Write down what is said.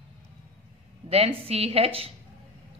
Then CH.